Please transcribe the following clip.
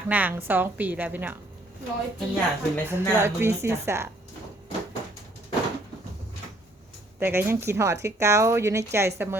นาง 2 ปีแล้วพี่น้อง 100 ปี ฉันอยากขึ้นไปฉันหน้า 100 ปีศีรษะ แต่ก็ยังคิดฮอดคือเก่า อยู่ในใจเสม